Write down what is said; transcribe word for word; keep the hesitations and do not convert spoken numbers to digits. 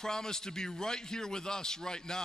Promised to be right here with us right now.